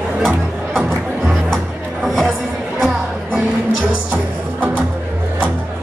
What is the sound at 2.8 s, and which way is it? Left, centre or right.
Music, centre.